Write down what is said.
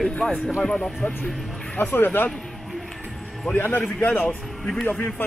Ich weiß, der war immer noch 20. Achso, ja dann. Boah, die andere sieht geil aus. Die will ich auf jeden Fall.